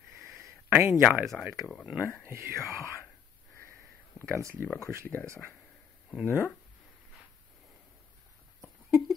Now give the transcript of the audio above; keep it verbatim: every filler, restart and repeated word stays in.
Ein Jahr ist er alt geworden, ne? Ja. Ein ganz lieber, kuscheliger ist er. Ne?